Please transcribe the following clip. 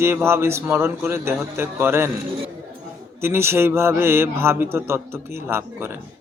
যে ভাব স্মরণ করে দেহত্যাগ করেন, তিনি সেইভাবে ভাবিত তত্ত্বকেই লাভ করেন।